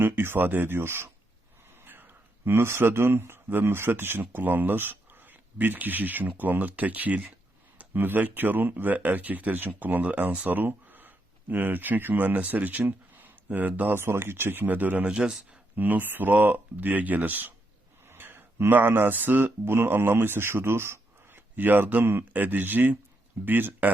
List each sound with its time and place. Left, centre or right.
0.0 s speech: right
14.0 s speech: right
15.1 s speech: centre
15.7 s speech: right
18.1 s speech: right